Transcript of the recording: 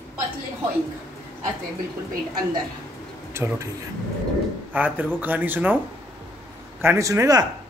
पतले होइंग ऐसे बिल्कुल पेट अंदर। चलो ठीक है। आज तेरे को कहानी सुनाऊं? कहानी सुनेगा?